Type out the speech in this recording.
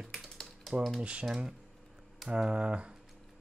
Permission.